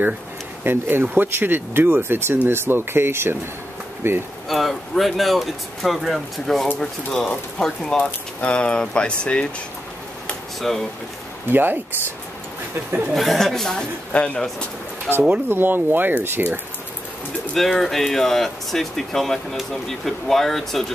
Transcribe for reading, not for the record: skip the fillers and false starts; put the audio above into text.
And what should it do if it's in this location? Right now it's programmed to go over to the parking lot by Sage. So. Yikes! No, it's not. So what are the long wires here? They're a safety kill mechanism. You could wire it so just